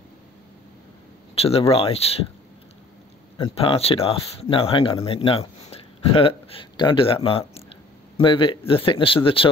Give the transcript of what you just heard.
to the right and part it off. No, hang on a minute, no. Don't do that, Mark. Move it, the thickness of the tool.